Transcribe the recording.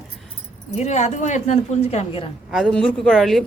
இரு, அதுவும் எடுத்து வந்து புரிஞ்சு காமிக்கிறேன். அது முறுக்கு குழாலையும்.